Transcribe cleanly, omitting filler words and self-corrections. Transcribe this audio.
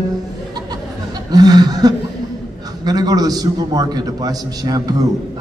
I'm gonna go to the supermarket to buy some shampoo.